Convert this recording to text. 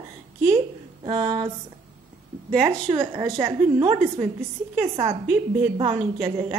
कि there shall be no discrimination, किसी के साथ भी भेदभाव नहीं किया जाएगा।